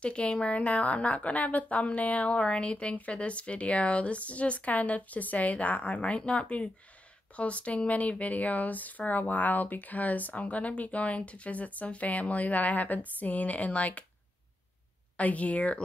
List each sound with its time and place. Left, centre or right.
0.0 s a woman's voice: left
15.1 s a woman's voice: left